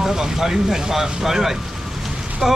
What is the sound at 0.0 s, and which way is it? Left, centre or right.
Speech, centre.